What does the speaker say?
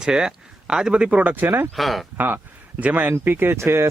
છે. આ જ બધી પ્રોડક્ટ છે ને? હા. હા, જેમાં એનપીકે છે.